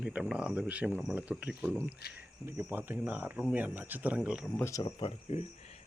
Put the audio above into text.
பண்ணிட்டோம்னா அந்த விஷயம் நம்மளை தொற்றிக்கொள்ளும். இன்றைக்கி பார்த்தீங்கன்னா அருமையாக நட்சத்திரங்கள் ரொம்ப சிறப்பாக இருக்குது.